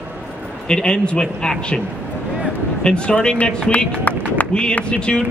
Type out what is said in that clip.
It ends with action. And starting next week, we institute